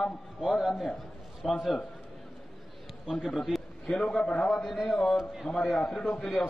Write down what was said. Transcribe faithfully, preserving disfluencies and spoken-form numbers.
और अन्य स्पॉन्सर्स, उनके प्रति खेलों का बढ़ावा देने और हमारे एथलीटों के लिए।